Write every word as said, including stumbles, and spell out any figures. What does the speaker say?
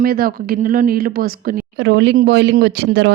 మీద ఒక గిన్నెలో నీళ్లు పోసుకుని రోలింగ్ బాయిలింగ్ వచ్చిన తర్వాత.